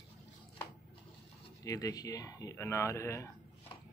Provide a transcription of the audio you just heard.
ये देखिए, ये अनार है।